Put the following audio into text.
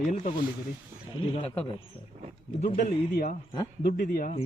ಎಲ್ಲಿ ತಗೊಂಡಿದ್ದೀರಿ? ಈಗ ತಗೋಬೇಕು ಸರ್. ದುಡ್ಡಲ್ಲಿ ಇದೆಯಾ? ದುಡ್ಡಿದೆಯಾ?